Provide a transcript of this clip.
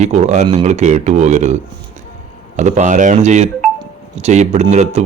ഖുർആൻ നിങ്ങൾ കേട്ടുപോകരുത്. അത് പാരായണം ചെയ്യപ്പെടുന്നിടത്ത്.